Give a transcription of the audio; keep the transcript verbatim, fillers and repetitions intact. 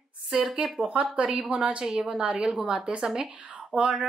सिर के बहुत करीब होना चाहिए वो नारियल घुमाते समय। और।